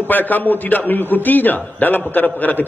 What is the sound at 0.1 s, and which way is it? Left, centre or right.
A man's voice, left.